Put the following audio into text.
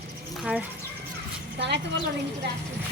আর দাঁড়াইতে বলো।